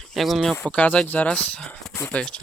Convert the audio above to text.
Jakbym miał pokazać zaraz, tutaj jeszcze.